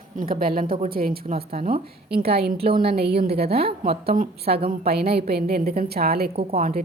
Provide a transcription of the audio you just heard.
ఇంకా బెల్లంతో కూడా చేయించుకుని వస్తాను. ఇంకా ఇంట్లో ఉన్న నెయ్యి ఉంది కదా, మొత్తం సగం పైన అయిపోయింది. ఎందుకంటే చాలా ఎక్కువ క్వాంటిటీ.